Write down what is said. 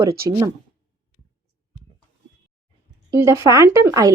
ஒரு சின்னம். இந்த ஃபேண்டம்.